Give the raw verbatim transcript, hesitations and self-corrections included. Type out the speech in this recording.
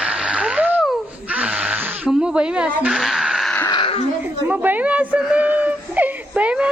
అమ్మో అమ్మో, భయం వేస్తుంది. అమ్మో, భయం వేస్తుంది, భయం.